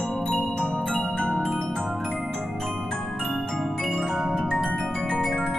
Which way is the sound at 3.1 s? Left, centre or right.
Centre.